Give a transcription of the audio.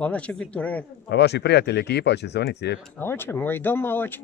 Valjda će biti u redu. A vaši prijatelji, ekipa, će se oni cijepiti? A hoće, moji doma hoće.